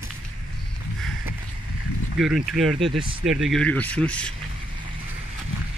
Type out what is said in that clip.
Görüntülerde de sizler de görüyorsunuz.